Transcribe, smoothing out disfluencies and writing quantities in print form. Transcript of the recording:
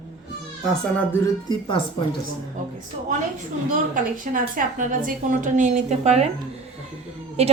5 আনা 2 রত্তি 5 পয়েন্ট আছে। ওকে, সো অনেক সুন্দর কালেকশন আছে, আপনারা যে কোনোটা নিয়ে নিতে পারেন। এটা।